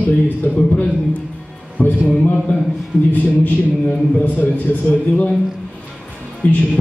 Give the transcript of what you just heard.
Что есть такой праздник, 8 марта, где все мужчины, наверное, бросают все свои дела, ищут.